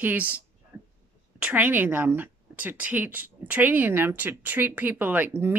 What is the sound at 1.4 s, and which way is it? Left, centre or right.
A woman's voice, right.